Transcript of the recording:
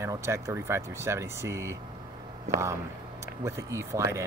Nanotech 35 through 70C with the E-Flite.